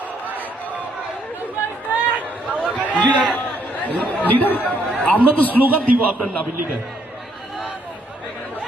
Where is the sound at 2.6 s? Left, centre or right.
Centre.